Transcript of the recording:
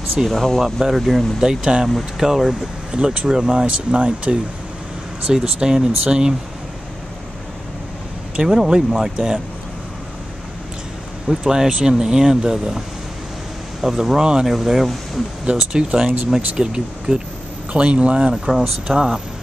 See it a whole lot better during the daytime with the color, but it looks real nice at night too. See the standing seam? See, we don't leave them like that. We flash in the end of the run over there. Does two things. It makes it get a good clean line across the top.